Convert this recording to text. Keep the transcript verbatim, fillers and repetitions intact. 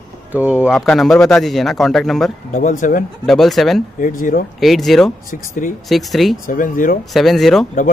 तो आपका number बता दीजिए ना, contact number. Double seven double seven eight zero eight zero six three six three seven zero seven zero. Double.